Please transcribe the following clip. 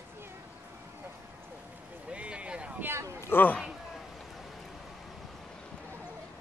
Ugh.